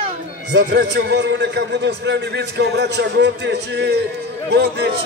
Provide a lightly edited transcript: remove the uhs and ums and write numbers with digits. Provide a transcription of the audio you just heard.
Za treću borbu neka budu spremni Vicko, braća Gotić i Bondić.